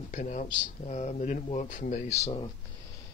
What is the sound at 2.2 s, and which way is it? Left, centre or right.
Speech, left.